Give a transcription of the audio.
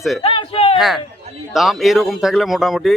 হ্যাঁ। দাম এরকম থাকলে মোটামুটি।